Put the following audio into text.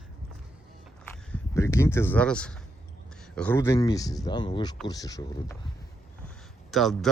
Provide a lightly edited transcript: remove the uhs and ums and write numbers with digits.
Прикиньте, зараз грудень місяць, да? Ну ви ж в курсі, що грудень. Та.